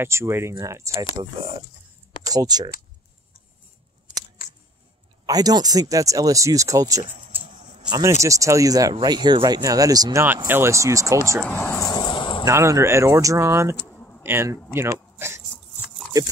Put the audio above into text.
Perpetuating that type of culture. I don't think that's LSU's culture. I'm going to just tell you that right here, right now. That is not LSU's culture. Not under Ed Orgeron, and, you know, it